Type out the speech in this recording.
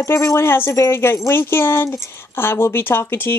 Hope everyone has a very great weekend. I will be talking to you.